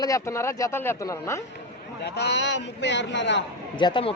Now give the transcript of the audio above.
చెప్తున్నారా, జతలు చెప్తున్నారన్నా? జత 36.5. జత.